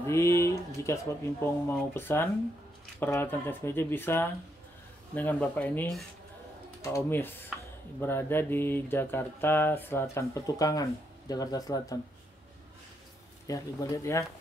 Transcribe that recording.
Jadi jika sobat pingpong mau pesan peralatan tenis meja bisa dengan bapak ini, Pak Omis, berada di Jakarta Selatan, Petukangan, Jakarta Selatan. Ya, Ibu lihat ya.